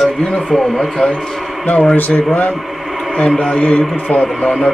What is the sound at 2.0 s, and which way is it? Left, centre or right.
Speech, left.